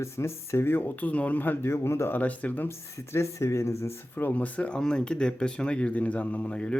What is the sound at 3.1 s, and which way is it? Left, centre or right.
Speech, left.